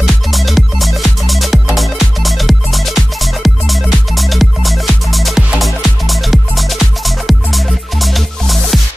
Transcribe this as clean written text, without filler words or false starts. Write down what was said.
(no speech)